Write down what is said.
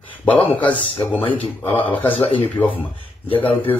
Bw'aba mukazi nga gwomanyi nti abakazi ba NUP bavuma, njagala mpe.